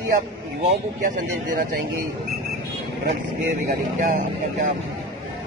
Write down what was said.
आप युवाओं को क्या संदेश देना चाहेंगे ड्रग्स के रिगार्डिंग, क्या आपका क्या?